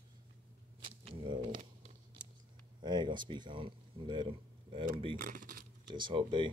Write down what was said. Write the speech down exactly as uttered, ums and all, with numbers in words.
You know, I ain't gonna speak on it. Let 'em, let 'em be. Just hope they.